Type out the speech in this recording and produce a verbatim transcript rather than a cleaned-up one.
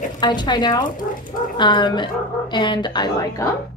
I tried out, um, and I like them.